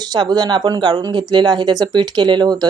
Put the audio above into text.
साबुदाणा आपण गाळून घेतलेला आहे, त्याचं पीठ केलेलं होतं.